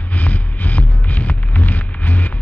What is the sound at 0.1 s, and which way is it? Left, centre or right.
Music, left.